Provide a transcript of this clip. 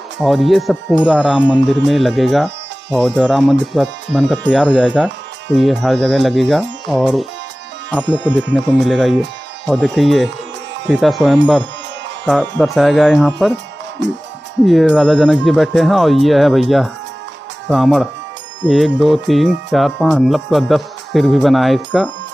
और ये सब पूरा राम मंदिर में लगेगा। और जब राम मंदिर पूरा बनकर तैयार हो जाएगा तो ये हर जगह लगेगा और आप लोग को देखने को मिलेगा ये। और देखिए ये सीता स्वयंवर का दर्शाया गया है यहाँ पर। ये राजा जनक जी बैठे हैं और ये है भैया रावण। 1 2 3 4 5, मतलब पूरा 10 सिर भी बना है इसका।